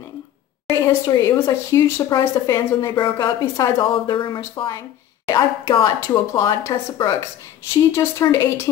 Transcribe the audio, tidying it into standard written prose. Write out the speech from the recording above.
Great history. It was a huge surprise to fans when they broke up, besides all of the rumors flying. I've got to applaud Tessa Brooks. She just turned 18.